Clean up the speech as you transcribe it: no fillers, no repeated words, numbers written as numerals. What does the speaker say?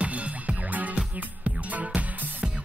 (no speech)